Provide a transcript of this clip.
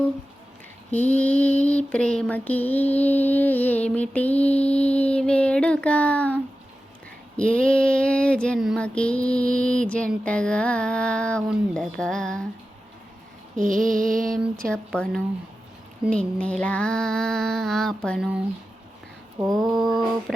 ఈ ప్రేమకి ఏమిటి వేడుక, ఏ జన్మకి జంటగా ఉండక. ఏం చెప్పను నిన్నెలా ఆపను ఓ.